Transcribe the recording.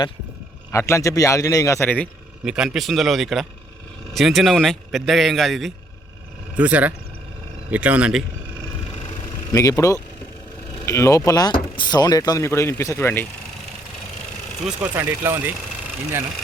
అట్లా అని చెప్పి యాక్సిడెంట్ ఏం కాదు సార్. ఇది మీకు కనిపిస్తుందో లేదో, ఇక్కడ చిన్న చిన్నగా ఉన్నాయి, పెద్దగా ఏం కాదు ఇది. చూసారా ఎట్లా ఉందండి? మీకు ఇప్పుడు లోపల సౌండ్ ఎట్లా ఉంది మీకు కూడా వినిపిస్తే చూడండి, చూసుకోవచ్చండి. ఎట్లా ఉంది ఇంజన్.